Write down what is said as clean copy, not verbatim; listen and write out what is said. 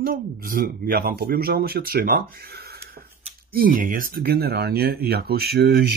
No, ja wam powiem, że ono się trzyma i nie jest generalnie jakoś